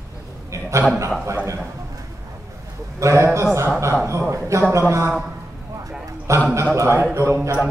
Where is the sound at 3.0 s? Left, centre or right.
Right.